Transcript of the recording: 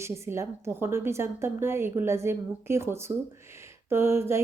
এসেছিলাম, তখন আমি জানতাম না এগুলা যে মুখী কচু। তো যাই।